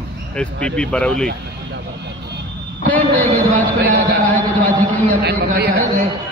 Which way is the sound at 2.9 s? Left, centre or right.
Centre.